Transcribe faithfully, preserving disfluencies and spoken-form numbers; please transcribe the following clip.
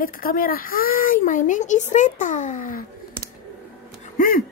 Lihat ke kamera. Hi, my name is Reta. Hmm.